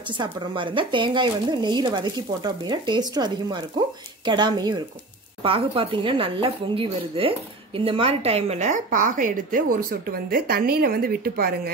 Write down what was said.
வச்சு சாப்பிட்ற மாதிரி இருந்தால் தேங்காய் வந்து நெய்யில் வதக்கி போட்டோம் அப்படின்னா டேஸ்ட்டும் அதிகமாக இருக்கும், கெடாமையும் இருக்கும். பாகு பார்த்தீங்கன்னா நல்லா பொங்கி வருது. இந்த மாதிரி டைமில் பாகை எடுத்து ஒரு சொட்டு வந்து தண்ணியில் வந்து விட்டு பாருங்க.